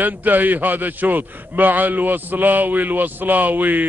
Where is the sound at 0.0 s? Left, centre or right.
Right.